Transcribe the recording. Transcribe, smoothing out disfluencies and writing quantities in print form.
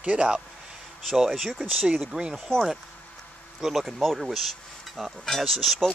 It out. So as you can see, the Green Hornet, good looking motor, has the spoke.